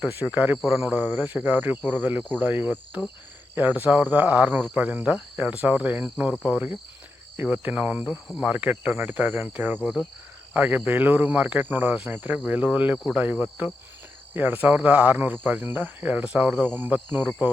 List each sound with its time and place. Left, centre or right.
0.3 s speech: centre
0.6 s speech: centre
1.2 s speech: right
8.0 s speech: centre
8.4 s speech: centre
9.8 s speech: centre
10.5 s speech: centre
14.3 s speech: right